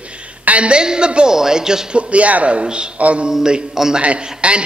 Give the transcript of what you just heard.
And then the boy just put the arrows on the hand, and